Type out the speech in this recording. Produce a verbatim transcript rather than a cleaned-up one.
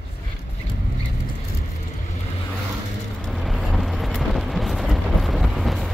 (no speech)